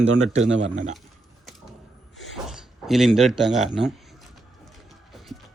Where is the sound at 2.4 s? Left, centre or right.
Centre.